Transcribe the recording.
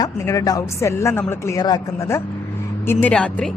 നിങ്ങളുടെ ഡൗട്ട്സ് എല്ലാം നമ്മൾ ക്ലിയർ ആക്കുന്നത് ഇന്ന് രാത്രി.